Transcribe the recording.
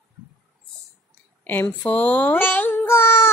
M for mango.